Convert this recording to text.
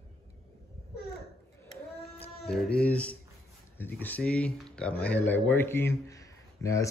There it is. As you can see, got my headlight working. Now it's